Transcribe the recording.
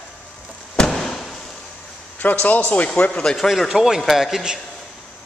Truck's also equipped with a trailer towing package.